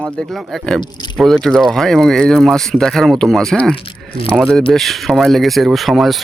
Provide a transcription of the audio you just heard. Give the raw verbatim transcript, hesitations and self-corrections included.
দেখলাম এক প্রজেক্টে দেওয়া হয় এবং এই জন্য মাছ দেখার মতো মাছ। হ্যাঁ, আমাদের বেশ সময় লেগেছে, এর সময়।